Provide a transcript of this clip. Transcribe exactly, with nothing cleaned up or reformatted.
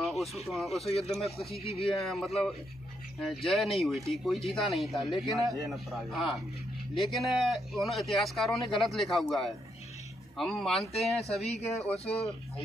उस उस युद्ध में किसी की भी मतलब जय नहीं हुई थी, कोई जीता नहीं था। लेकिन हाँ, लेकिन उन इतिहासकारों ने गलत लिखा हुआ है। हम मानते हैं सभी के उस।